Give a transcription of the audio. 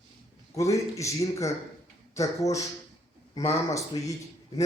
Коли жінка також, мама, стоїть.